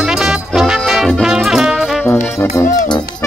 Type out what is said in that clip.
(no speech)